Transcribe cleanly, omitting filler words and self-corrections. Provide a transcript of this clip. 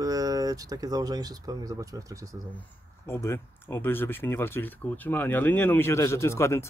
Czy takie założenie się spełni, zobaczymy w trakcie sezonu. Oby, żebyśmy nie walczyli tylko o utrzymanie, ale nie no, mi się wydaje, że tym składem.